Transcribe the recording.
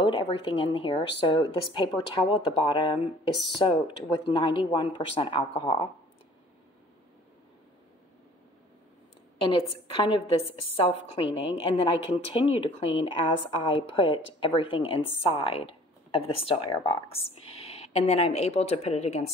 Load everything in here. So this paper towel at the bottom is soaked with 91% alcohol. And it's kind of this self-cleaning. And then I continue to clean as I put everything inside of the Still Airbox. And then I'm able to put it against